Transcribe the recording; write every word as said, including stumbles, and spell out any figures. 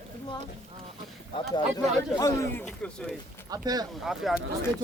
앞에 앉으세요. 앞에 앞에 앉으세요.